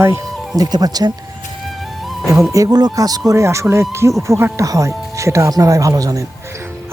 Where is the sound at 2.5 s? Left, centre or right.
Right.